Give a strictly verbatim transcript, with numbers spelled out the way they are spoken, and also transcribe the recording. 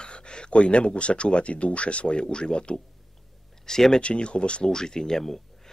koji ne mogu sačuvati duše svoje u životu. Sjeme će njihovo služiti njemu.